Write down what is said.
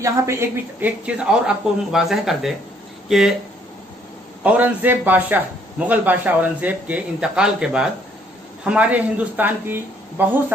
यहाँ पे एक चीज़ और आपको वाज़ेह कर दे कि औरंगज़ेब बादशाह, मुग़ल बादशाह औरंगज़ेब के इंतकाल के बाद हमारे हिंदुस्तान की बहुत।